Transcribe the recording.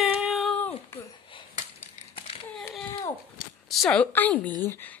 Help! Help! So, I mean,